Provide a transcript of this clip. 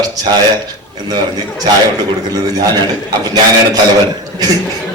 ചായ എന്ന് പറഞ്ഞ് ചായ കൊണ്ട് കൊടുക്കുന്നത് ഞാനാണ്. അപ്പൊ ഞാനാണ് തലവൻ.